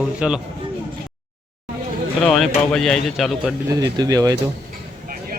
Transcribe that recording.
ચલો ચલો, અને પાવભાજી આવી છે, ચાલુ કરી દીધું રીતુ બી હવે તો.